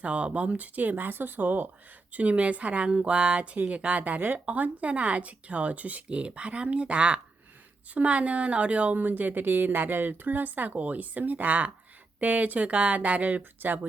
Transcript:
멈추지 마소서. 주님의 사랑과 진리가 나를 언제나 지켜주시기 바랍니다. 수많은 어려운 문제들이 나를 둘러싸고 있습니다. 내 죄가 나를 붙잡으니